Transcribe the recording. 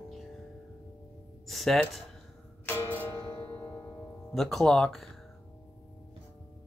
Set the clock.